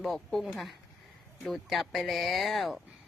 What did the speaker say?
บ่อกุ้งค่ะ ดูดจับไปแล้ว